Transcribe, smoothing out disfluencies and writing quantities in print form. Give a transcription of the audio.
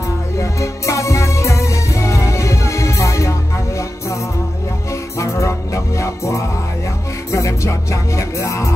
Bad man can't get by. Fire and Lataya, and run down the boy. Now them judge and them lie.